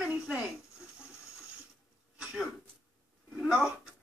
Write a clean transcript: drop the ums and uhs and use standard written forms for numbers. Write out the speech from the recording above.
Anything. Shoot. You know?